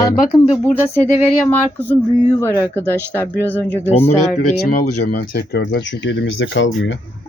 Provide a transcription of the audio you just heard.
Bakın burada Sedeveria Marcus'un büyüğü var arkadaşlar. Biraz önce gösterdiğim. Onları hep üretime alacağım ben tekrardan çünkü elimizde kalmıyor.